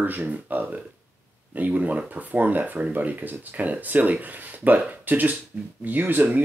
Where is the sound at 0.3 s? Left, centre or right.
Right.